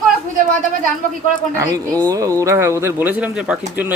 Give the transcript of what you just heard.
করে খুঁজে পাওয়া যাবে, জানবো কি করে কোনটা আমি ওদের বলেছিলাম যে পাখির জন্য।